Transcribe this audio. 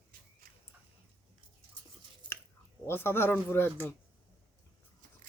অসাধারণ পুরো একদম।